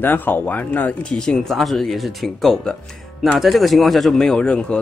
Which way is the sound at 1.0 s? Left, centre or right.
Centre.